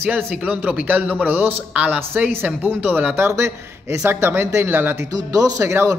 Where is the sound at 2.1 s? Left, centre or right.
Right.